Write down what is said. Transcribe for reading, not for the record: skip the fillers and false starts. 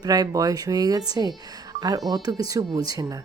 প্রায় বয়স হয়ে গেছে, আর অত কিছু বোঝে না।